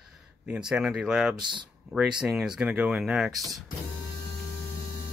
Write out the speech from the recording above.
The Insanity Labs Racing is going to go in next.